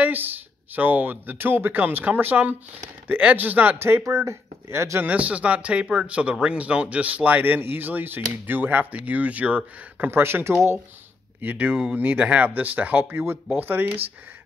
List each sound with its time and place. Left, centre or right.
0.0 s speech: right
3.7 s speech: right
4.0 s speech: right
5.0 s speech: right
9.9 s speech: right
11.4 s speech: right